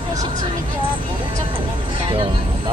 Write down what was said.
87m 앞 오른쪽 방향입니다. 야,